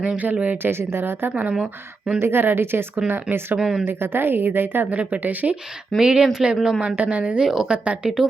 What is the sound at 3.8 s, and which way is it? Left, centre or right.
Speech, right.